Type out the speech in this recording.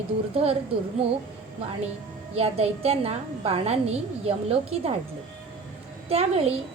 दुर्धर, दुर्मुख आणि या दैत्यांना बाणांनी यमलोकी धाडले. त्यावेळी.